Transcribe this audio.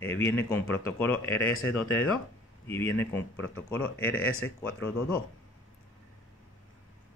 Viene con protocolo RS-232 y viene con protocolo RS-422.